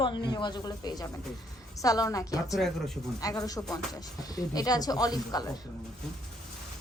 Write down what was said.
অনলাইনে যোগাযোগ করলে পেয়ে যাবেন। সালোয়ার নাকি? মাত্র 1150। 1150। এটা আছে অলিভ কালার।